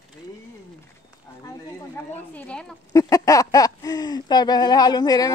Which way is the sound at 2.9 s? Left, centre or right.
Centre.